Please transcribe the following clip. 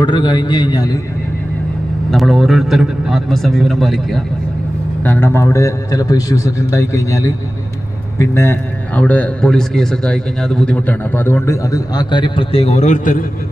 Border കഴിഞ്ഞ് കഴിഞ്ഞാൽ നമ്മൾ ഓരോരുത്തരും ആത്മസമീപനം പാലിക്കുക. കാരണം അവിടെ ചിലപ്പോൾ ഇഷ്യൂസൊക്കെ ഉണ്ടായിക്കഴിഞ്ഞാൽ പിന്നെ അവിടെ പോലീസ് കേസൊക്കെ ആയിക്കഴിഞ്ഞാൽ അത് ബുദ്ധിമുട്ടാണ്. അപ്പോൾ അതുകൊണ്ട് അത് ആ കാര്യം പ്രത്യേകം ഓരോരുത്തർ.